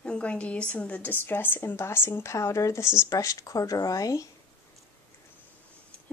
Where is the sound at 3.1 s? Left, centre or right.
Left.